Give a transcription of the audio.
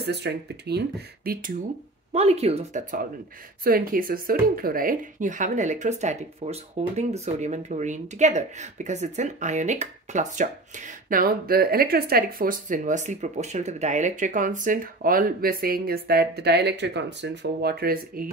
The strength between the two molecules of that solvent. So in case of sodium chloride, you have an electrostatic force holding the sodium and chlorine together because it's an ionic cluster. Now, the electrostatic force is inversely proportional to the dielectric constant. All we're saying is that the dielectric constant for water is